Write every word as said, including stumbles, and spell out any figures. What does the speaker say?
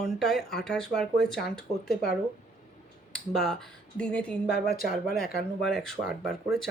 ঘন্টায় আঠাশ বার করে চান্ট করতে পারো, বা দিনে তিনবার বা চারবার, একান্ন বার, একশো আটবার করে।